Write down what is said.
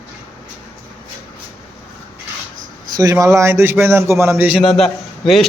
చూసి మళ్ళీ ఆయన దూసిపోయింది అనుకో, మనం చేసిందంతా వేస్ట్.